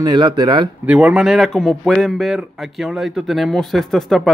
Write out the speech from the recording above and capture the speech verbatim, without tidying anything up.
En el lateral. De igual manera, como pueden ver, aquí a un ladito tenemos estas tapas.